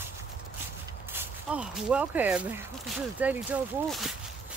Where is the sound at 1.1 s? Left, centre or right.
Centre.